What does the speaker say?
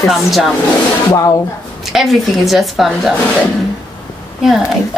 Farm jam. Wow. Everything is just farm jam. Then yeah,